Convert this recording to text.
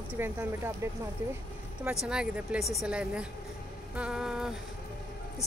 ಹೋಗ್ತೀವಿ ಅಂತ ಅಂದ್ಬಿಟ್ಟು ಅಪ್ಡೇಟ್ ಮಾಡ್ತೀವಿ. ತುಂಬ ಚೆನ್ನಾಗಿದೆ ಪ್ಲೇಸಸ್ ಎಲ್ಲ ಇಲ್ಲಿ.